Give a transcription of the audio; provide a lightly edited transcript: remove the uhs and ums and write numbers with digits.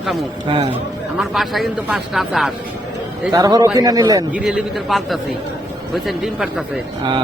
হ্যাঁ। আমার বাসায় কিন্তু 5টা আছে হাঁস। তারপরও কিনে নিলেন? গিরিলের ভিতরে পালতাছি, বুঝছেন, ডিম পারতাছে।